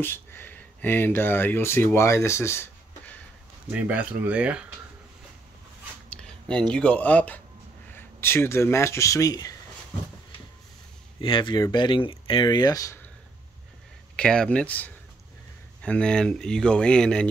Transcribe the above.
And you'll see why this is main bathroom there. And you go up to the master suite. You have your bedding areas, cabinets, and then you go in and